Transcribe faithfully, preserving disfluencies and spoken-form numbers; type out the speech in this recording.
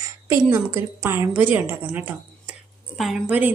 പിന്നെ നമുക്കൊരു പഴംപൊരി ഉണ്ടാക്കാം കേട്ടോ. പഴംപൊരി.